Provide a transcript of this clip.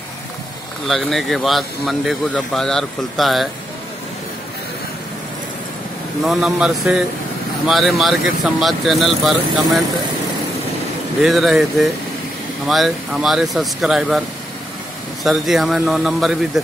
लगने के बाद मंडे को जब बाजार खुलता है, 9 नंबर से हमारे मार्केट संवाद चैनल पर कमेंट भेज रहे थे हमारे सब्सक्राइबर, सर जी हमें 9 नंबर भी।